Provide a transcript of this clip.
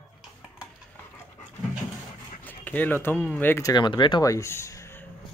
खेलो तुम, एक जगह मत बैठो भाई।